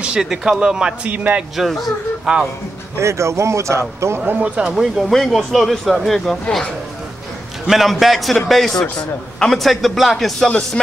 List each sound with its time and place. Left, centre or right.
0.0 s speech: centre
1.0 s speech: right
1.6 s a man's voice: centre
2.3 s speech: centre
3.0 s speech: right
4.6 s a man's voice: centre
7.6 s a man's voice: centre